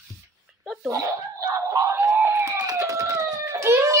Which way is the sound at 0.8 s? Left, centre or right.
Right.